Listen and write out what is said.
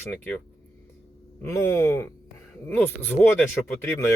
Ну, згоден, що потрібно.